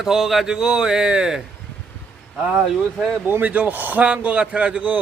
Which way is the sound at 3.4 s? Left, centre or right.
Right.